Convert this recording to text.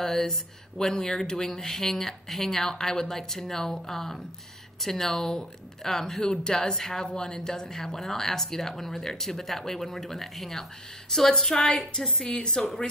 When we are doing the hangout, I would like to know who does have one and doesn't have one. And I'll ask you that when we're there too, but that way when we're doing that hangout. So let's try to see. So.